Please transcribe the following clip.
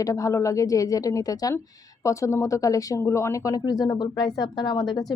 যেটা ভালো লাগে, যে যেটা নিতে চান পছন্দ মতো কালেকশনগুলো অনেক অনেক রিজনেবল প্রাইসে আপনারা আমাদের কাছে।